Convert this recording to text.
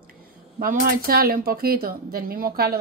Vamos a echarle un poquito del mismo caldo.